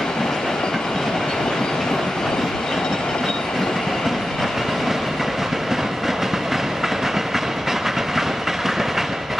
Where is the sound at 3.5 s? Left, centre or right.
Centre.